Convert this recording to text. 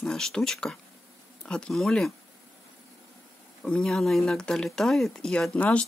Штучка от Моли. У меня она иногда летает, и однажды.